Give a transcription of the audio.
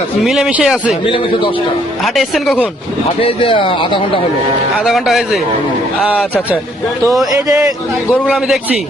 মিলেমিশে আছে। মিলেমিশে 10টা। হাটে এসছেন কখন? হাটে এই যে আধা ঘন্টা হলো। আধা ঘন্টা হয়েছে। আচ্ছা আচ্ছা, তো এই যে গরুগুলো আমি দেখছি।